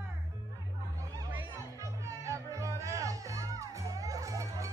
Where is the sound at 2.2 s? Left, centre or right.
Right.